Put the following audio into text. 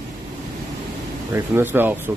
Right from this valve. So